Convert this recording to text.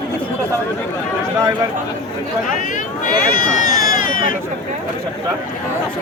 এবার।